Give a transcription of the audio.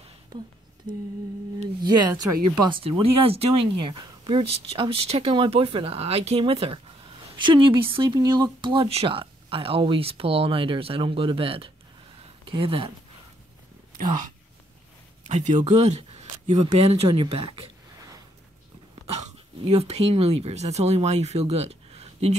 Busted. Yeah, that's right, you're busted. What are you guys doing here? I was just checking on my boyfriend. I came with her. Shouldn't you be sleeping? You look bloodshot. I always pull all-nighters. I don't go to bed. Okay, then. Oh, I feel good. You have a bandage on your back. You have pain relievers. That's only why you feel good. Did you